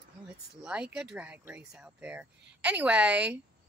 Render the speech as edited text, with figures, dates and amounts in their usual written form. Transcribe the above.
Oh, it's like a drag race out there. Anyway,